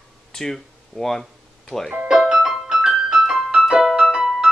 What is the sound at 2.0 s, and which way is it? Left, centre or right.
Music, centre.